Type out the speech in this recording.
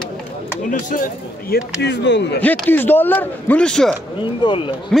Bunisi 700 dollar. 700 dollar, bunisi 1000 dollar.